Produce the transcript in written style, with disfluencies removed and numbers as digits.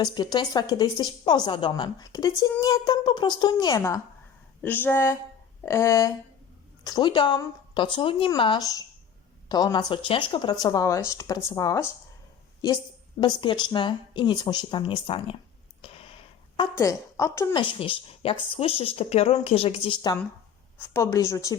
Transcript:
Bezpieczeństwa, kiedy jesteś poza domem, kiedy cię nie tam po prostu nie ma, że twój dom, to co w nim masz, to na co ciężko pracowałeś czy pracowałaś, jest bezpieczne i nic mu się tam nie stanie. A ty, o czym myślisz, jak słyszysz te piorunki, że gdzieś tam w pobliżu ciebie